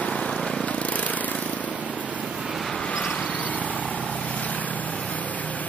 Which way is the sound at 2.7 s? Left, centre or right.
Left.